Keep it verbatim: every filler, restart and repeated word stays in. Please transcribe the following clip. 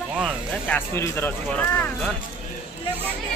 କ'ଣ କାଶ୍ମୀର ଭିତରେ ଅଛି ବରଫ।